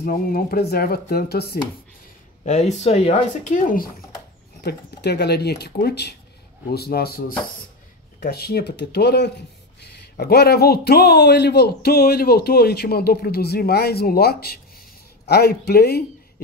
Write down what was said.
Não preserva tanto assim. É isso aí. Ah, isso aqui é um... Tem a galerinha que curte os nossos caixinha protetora. Agora voltou, ele voltou, ele voltou. A gente mandou produzir mais um lote. iPlay.